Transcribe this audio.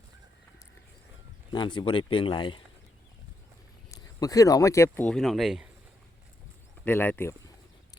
น้ำสิบ่ได้เปล่งไหล เมื่อคืนออกมาเก็บปูพี่น้องได้หลายเติบ